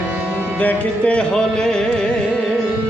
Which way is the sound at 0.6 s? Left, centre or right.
Left.